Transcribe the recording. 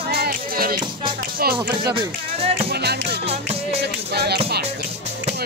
Come fai sapere?